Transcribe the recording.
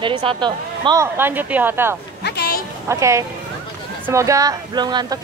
Dari satu. Mau lanjut di hotel? Oke. Oke. Semoga belum ngantuk.